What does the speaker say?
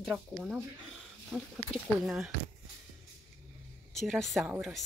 Драконов. Вот прикольно. Птеросаурус.